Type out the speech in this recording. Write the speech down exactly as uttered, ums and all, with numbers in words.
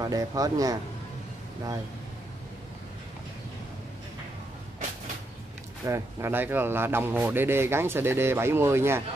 Đẹp hết nha. Đây. Đây, là đây là đồng hồ đê đê gắn xe đê đê bảy mươi nha.